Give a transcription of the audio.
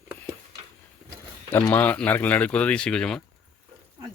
আর মা নারকেল নাড়ু কোথা দিয়ে শিখেছে মা?